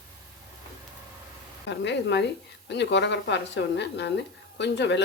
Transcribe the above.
பாருங்கள், இது மாதிரி கொஞ்சம் கொர கொரப்பாக அரைச்ச உடனே நான் கொஞ்சம் வெல்லம்.